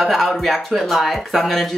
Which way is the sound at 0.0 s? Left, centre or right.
Centre.